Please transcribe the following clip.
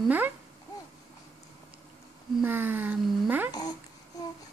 Mama.